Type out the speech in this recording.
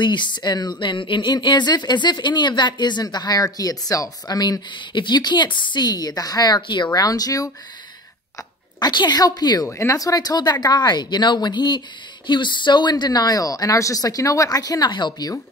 And as if any of that isn't the hierarchy itself. I mean, if you can't see the hierarchy around you, I can't help you. And that's what I told that guy, you know, when he was so in denial, and I was just like, you know what? I cannot help you.